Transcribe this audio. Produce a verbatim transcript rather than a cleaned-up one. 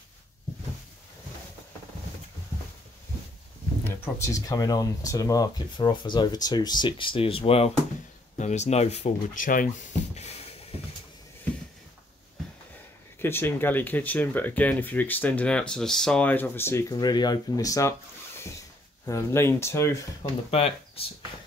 The property's coming on to the market for offers over two sixty as well. Now there's no forward chain. Kitchen, galley kitchen, but again, if you're extending out to the side, obviously you can really open this up. Um, lean-to on the back.